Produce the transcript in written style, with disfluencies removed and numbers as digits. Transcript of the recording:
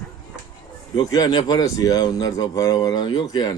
Yok ya, ne parası ya, onlar da para falan yok yani.